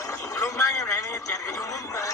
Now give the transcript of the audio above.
ลงมายังไงไม่เจ็ดก็อยู่มุม